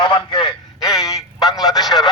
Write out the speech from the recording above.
রহমানকে এই বাংলাদেশের।